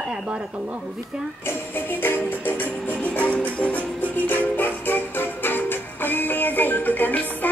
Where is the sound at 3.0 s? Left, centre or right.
Left.